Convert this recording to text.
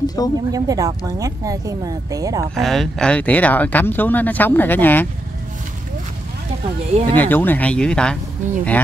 Xuống. Giống cái đọt mà ngắt khi mà tỉa đọt. Ừ, tỉa đọt cắm xuống nó sống nè cả nhà. Chắc là vậy á. Tính ra chú này hay dữ ta. Nhiều.